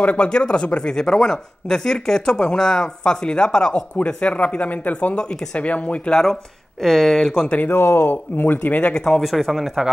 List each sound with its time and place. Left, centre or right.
0.0 s speech: left
0.9 s speech: centre; by 6.1 s left
6.8 s speech: centre
7.2 s speech: left
7.7 s a man's voice: left
8.9 s speech: centre
9.2 s speech: centre